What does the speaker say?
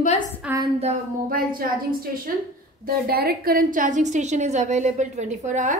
Bus and the mobile charging station. The direct current charging station is available 24 hours.